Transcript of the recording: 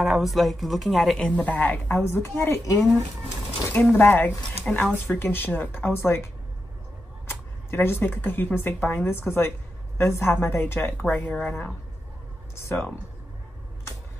I was like looking at it in the bag. I was looking at it in the bag and I was freaking shook. I was like, did I just make like a huge mistake buying this? Because like this is half my paycheck right here, right now. So.